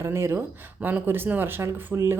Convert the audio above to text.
నీరు మన కురిసిన వర్షాలకు ఫుల్గా.